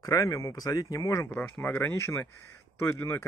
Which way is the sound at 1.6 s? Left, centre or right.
Left.